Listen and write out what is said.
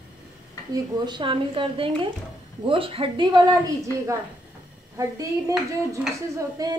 ये गोश्त शामिल कर देंगे। गोश्त हड्डी वाला लीजिएगा, हड्डी में जो जूसेस होते हैं।